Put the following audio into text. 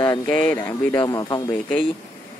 Lên cái đoạn video mà phân biệt cái.